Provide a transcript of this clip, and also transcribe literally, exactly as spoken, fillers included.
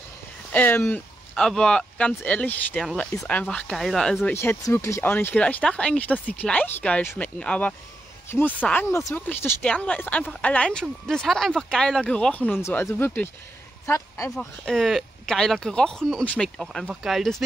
Ähm, aber ganz ehrlich, Sternler ist einfach geiler. Also ich hätte es wirklich auch nicht gedacht. Ich dachte eigentlich, dass die gleich geil schmecken, aber ich muss sagen, dass wirklich das Sternler ist einfach allein schon, das hat einfach geiler gerochen und so. Also wirklich, es hat einfach äh, geiler gerochen und schmeckt auch einfach geil. Deswegen